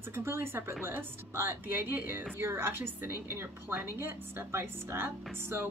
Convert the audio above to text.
It's a completely separate list, but the idea is you're actually sitting and you're planning it step by step. So